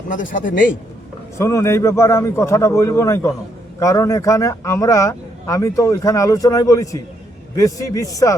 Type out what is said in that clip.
আপনাদের সাথে নেই? শুনুন, এই ব্যাপারে আমি কথাটা বলবো নাই কোনো, কারণ এখানে আমি তো এখানে আলোচনায় বলেছি, বেশি বিশ্বাস।